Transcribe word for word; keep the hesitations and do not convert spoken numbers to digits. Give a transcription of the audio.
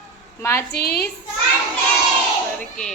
માચીસ સરકે.